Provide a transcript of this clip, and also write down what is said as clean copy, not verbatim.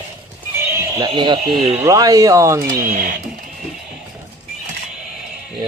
และนี่ก็คือไรออน